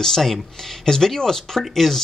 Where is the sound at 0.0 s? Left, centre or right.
Centre.